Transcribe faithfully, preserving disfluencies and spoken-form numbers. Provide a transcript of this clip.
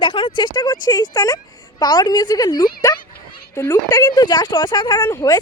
দেখানোর চেষ্টা করছি এই স্থানে পাওয়ার মিউজিকের লুকটা। তো লুকটা কিন্তু জাস্ট অসাধারণ হয়েছে।